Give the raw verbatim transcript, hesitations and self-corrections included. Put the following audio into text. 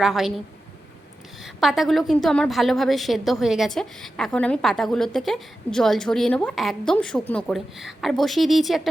হয়নি। পাতাগুলো কিন্তু আমার ভালোভাবে সেদ্ধ হয়ে গেছে। এখন আমি পাতাগুলো থেকে জল ঝরিয়ে নেবো একদম শুকনো করে। আর বসিয়ে দিয়েছি একটা।